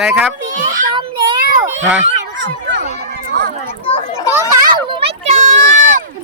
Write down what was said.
อะไรครับ จมแล้ว ฮะ ภูเขาหนูไม่จม